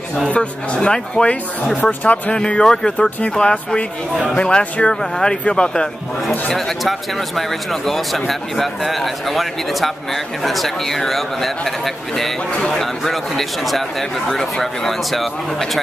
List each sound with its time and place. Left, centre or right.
0.3 s speech: left
1.8 s speech: left
2.3 s speech: centre
6.5 s speech: centre